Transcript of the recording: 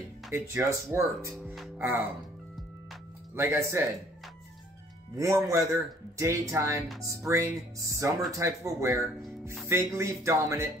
It just worked. Like I said, warm weather, daytime, spring, summer type of wear, fig leaf dominant.